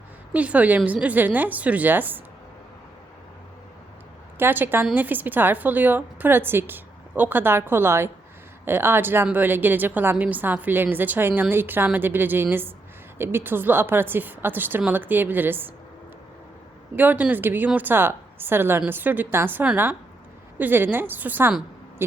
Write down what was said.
Milföylerimizin üzerine süreceğiz. Gerçekten nefis bir tarif oluyor. Pratik, o kadar kolay. Acilen böyle gelecek olan bir misafirlerinize çayın yanına ikram edebileceğiniz bir tuzlu aparatif, atıştırmalık diyebiliriz. Gördüğünüz gibi yumurta sarılarını sürdükten sonra üzerine susam.